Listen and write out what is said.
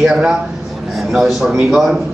Tierra, no es hormigón.